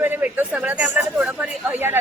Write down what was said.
भेटतो. सगळं काही आपल्याला थोडंफार या.